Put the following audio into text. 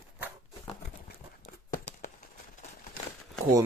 Con.